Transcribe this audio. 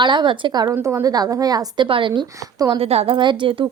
খারাপ আছে, কারণ তোমাদের দাদাভাই আসতে পারেনি। তোমাদের দাদাভাইয়ের যেহেতু।